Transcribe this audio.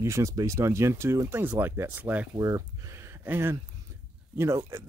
Distributions based on Gentoo and things like that, Slackware. And, you know,